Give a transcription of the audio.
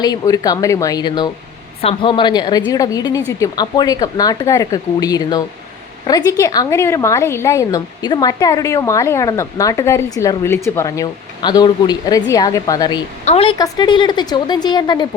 ഒരു കമ്മലുമായിരുന്നു. സംഭവമറിഞ്ഞ് റെജിയുടെ വീടിനു ചുറ്റും അപ്പോഴേക്കും നാട്ടുകാരൊക്കെ കൂടിയിരുന്നു. റെജിക്ക് അങ്ങനെ ഒരു മാലയില്ല എന്നും ഇത് മറ്റാരുടെയോ മാലയാണെന്നും നാട്ടുകാരിൽ ചിലർ വിളിച്ചു പറഞ്ഞു. അതോടുകൂടി റെജി ആകെ പതറി. അവളെ കസ്റ്റഡിയിലെടുത്ത് ചോദ്യം ചെയ്യാൻ തന്നെ.